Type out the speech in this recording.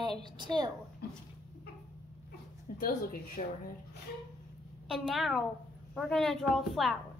Too. It does look like a shower head. And now we're going to draw flowers.